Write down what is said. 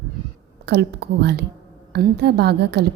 కలుపుకోవాలి. అంతా బాగా.